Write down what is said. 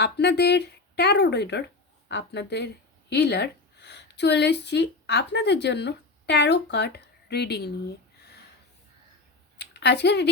আপনাদের taro reader, আপনাদের Hilaire চলে এসেছি আপনাদের জন্য tarot card reading নিয়ে। আজকের।